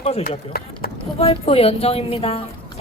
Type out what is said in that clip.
가서 얘기할게요. 4x4 연정입니다.